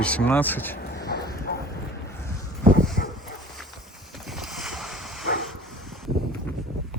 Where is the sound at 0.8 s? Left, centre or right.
Left.